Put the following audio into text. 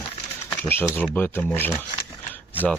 Що ще зробити, може взяти.